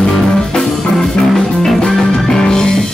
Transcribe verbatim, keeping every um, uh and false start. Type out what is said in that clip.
(no speech)